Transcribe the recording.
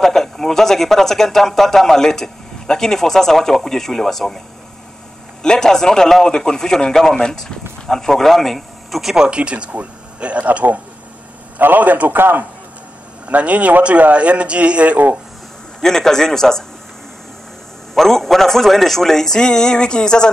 Mzazi akipata second term, third term alete, lakini for sasa wache wakuje shule wasome. Let us not allow the confusion in government and programming to keep our kids in school, at home. Allow them to come. Na nyinyi watu ya NGAO, hiyo ni kazi yenu sasa. Wanafunzi waende shule, si hii wiki sasa.